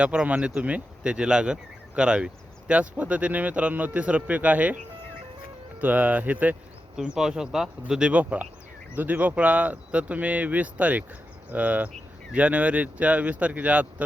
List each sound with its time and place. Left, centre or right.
0.0 s speech: centre
5.8 s speech: centre
6.9 s speech: centre